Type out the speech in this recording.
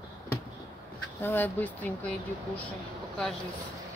Давай быстренько иди кушай, покажись.